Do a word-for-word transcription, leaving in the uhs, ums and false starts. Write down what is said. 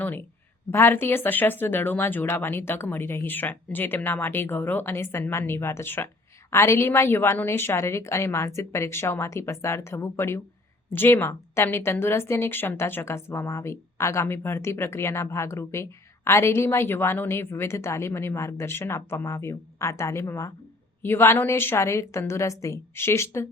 ભારતીય સશસ્ત્ર દળોમાં જોડાવાની તક મળી રહી છે, જે તેમના માટે ગૌરવ અને સન્માનની વાત છે. આ રેલીમાં યુવાનોને શારીરિક અને માનસિક પરીક્ષાઓમાંથી પસાર થવું પડ્યું, જેમાં તેમની તંદુરસ્તી અને ક્ષમતા ચકાસવામાં આવી. આગામી ભરતી પ્રક્રિયાના ભાગરૂપે આ રેલીમાં યુવાનોને વિવિધ તાલીમ અને માર્ગદર્શન આપવામાં આવ્યું. આ તાલીમમાં યુવાનોને શારીરિક તંદુરસ્તી, શિસ્ત.